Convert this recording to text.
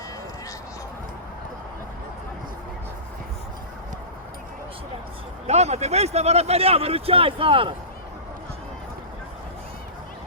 Дама, дивись на воротаря, виручай зараз!